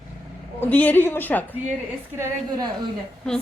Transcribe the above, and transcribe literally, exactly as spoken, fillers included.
Diğeri yumuşak. Diğeri eskilere göre öyle.